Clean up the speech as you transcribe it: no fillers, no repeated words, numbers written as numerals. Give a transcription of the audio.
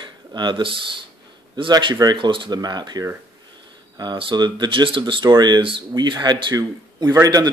This is actually very close to the map here. So the gist of the story is we've already done the